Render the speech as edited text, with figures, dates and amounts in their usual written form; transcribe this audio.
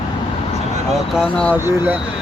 Hakan abiyle.